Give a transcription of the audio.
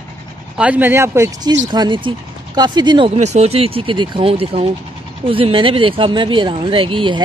आज मैंने आपको एक चीज़ दिखानी थी, काफ़ी दिन हो गए मैं सोच रही थी कि दिखाऊं दिखाऊं। उस दिन मैंने भी देखा, मैं भी हैरान रह गई। है।